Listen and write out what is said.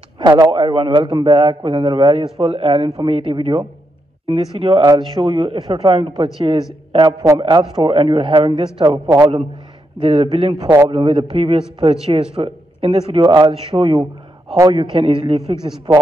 Hello everyone, welcome back with another very useful and informative video. In this video, I'll show you if you're trying to purchase app from App Store and you're having this type of problem, there is a billing problem with the previous purchase. In this video, I'll show you how you can easily fix this problem.